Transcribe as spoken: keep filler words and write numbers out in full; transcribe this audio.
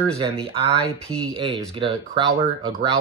And the I P As. Get a crowler, a growler.